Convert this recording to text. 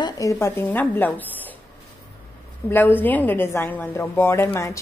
இது பார்த்தீங்கன்னா ப்ளவுஸ்லேயும் இந்த டிசைன் வந்துடும். Border match.